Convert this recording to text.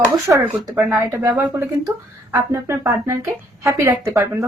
অবশ্যই অর্ডার করতে পারেন। আর এটা ব্যবহার করলে কিন্তু আপনি আপনার পার্টনারকে হ্যাপি রাখতে পারবেন।